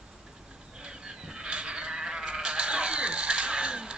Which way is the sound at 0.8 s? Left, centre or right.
Right.